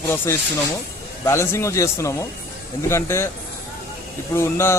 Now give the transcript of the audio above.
ప్రోత్సహిస్తున్నాము, balancing చేస్తున్నాము. ఎందుకంటే ఇప్పుడు ఉన్న